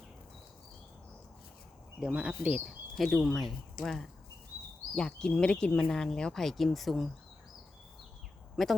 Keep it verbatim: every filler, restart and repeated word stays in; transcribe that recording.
เดี๋ยวมาอัปเดตให้ดูใหม่ว่า อยากกินไม่ได้กินมานานแล้วไผ่กิมซุง ไม่ต้อง